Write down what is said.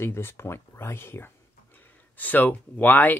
See this point right here. So why